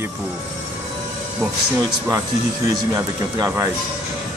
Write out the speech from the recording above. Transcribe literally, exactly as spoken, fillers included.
Pou Bon, se yon eksplwa ki rezime avèk yon travay.